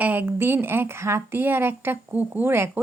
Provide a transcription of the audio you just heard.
একদিন এক হাতি আর একটা কুকুর একই।